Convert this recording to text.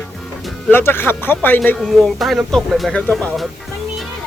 เราจะขับเข้าไปในอุโมงค์ใต้น้ำตกเลยไหมครับเจ้าเปาครับ มันมีด้วยเหรอ?